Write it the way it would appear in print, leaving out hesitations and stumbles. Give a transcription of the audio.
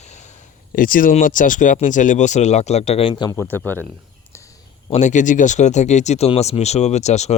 এই চিতল মাছ চাষ করে আপনি চাইলে বছরে লাখ লাখ টাকা ইনকাম করতে পারেন। অনেকে জিজ্ঞাসা করে থাকে এই চিতল মাছ মিশ্রভাবে চাষ করা।